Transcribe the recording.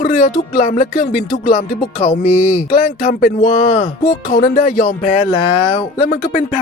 เรือทุกลำและเครื่องบินทุกลำที่พวกเขามี แกล้งทำเป็นว่า พวกเขานั้นได้ยอมแพ้แล้ว และมันก็เป็นแผ